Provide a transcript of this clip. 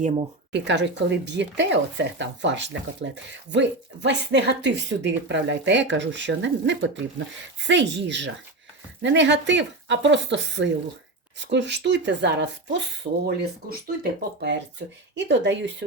І кажуть, коли б'єте оце там фарш для котлет, ви весь негатив сюди відправляєте. Я кажу, що не потрібно. Це їжа. Не негатив, а просто силу. Скуштуйте зараз по солі, скуштуйте по перцю. І додаю сюди.